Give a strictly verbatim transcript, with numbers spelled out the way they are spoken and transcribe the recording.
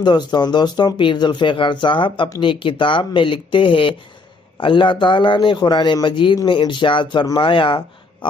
दोस्तों दोस्तों पीर ज़ुल्फ़िकार साहब अपनी किताब में लिखते हैं, अल्लाह ताला ने कुरान मजीद में इरशाद फरमाया।